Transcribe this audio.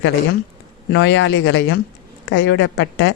நோயாளிகளையும் கைவிடப்பட்ட.